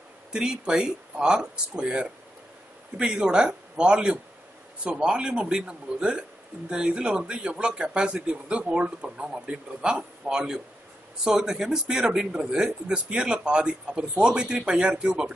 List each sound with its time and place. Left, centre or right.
0.3 s speech: centre